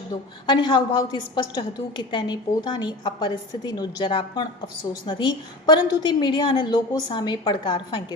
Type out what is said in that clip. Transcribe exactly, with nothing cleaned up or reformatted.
શબ્દો અને હાવભાવથી સ્પષ્ટ હતું કે તેને પોતાની આ પરિસ્થિતિનો જરા પણ અફસોસ નથી, પરંતુ તે મીડિયા અને લોકો સામે પડકાર ફેંકે.